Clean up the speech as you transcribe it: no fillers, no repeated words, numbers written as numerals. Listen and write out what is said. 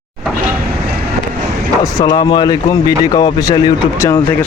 আসসালামু আলাইকুম, BD cow official YouTube channel থেকে।